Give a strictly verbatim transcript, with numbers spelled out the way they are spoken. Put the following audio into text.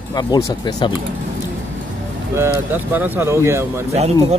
आप बोल सकते हैं सभी। दस बारह साल हो गया उम्र में।